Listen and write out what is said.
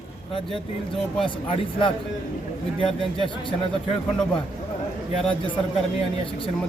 राज्यातील जवळपास 2.5 लाख विद्यार्थ्यांच्या शिक्षणाचा खेळखंडोबा या राज्य सरकारने आणि या शिक्षण.